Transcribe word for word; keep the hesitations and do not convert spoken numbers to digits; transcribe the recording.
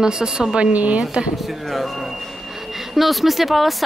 У нас особо не это. Разные. Ну, в смысле, полоса.